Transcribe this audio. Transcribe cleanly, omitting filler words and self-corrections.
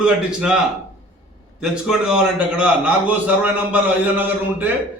కట్టించిన తెలుసుకోండి కావాలంటే అక్కడ 4వ సర్వే నంబర్ ఐదనగర్ ఉంటే.